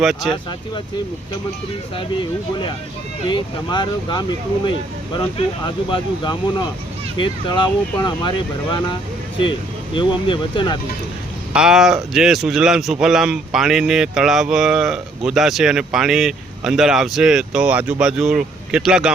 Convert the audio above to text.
વાત છે? આ સાચી વાત છે. મુખ્યમંત્રી સાહેબે એવું બોલ્યા કે તમારું ગામ એકલું નહીં, પરંતુ આજુબાજુ ગામોના ખેત તળાવો પણ અમારે ભરવાના છે, એવું અમને વચન આપ્યું છે. આ જે સુજલામ સુફલામ પાણીને તળાવ ગોદાશે અને પાણી અંદર આવશે તો આજુબાજુ કેટલા ગામ?